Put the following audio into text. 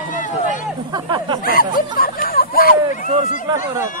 तोर शुक्ला परब।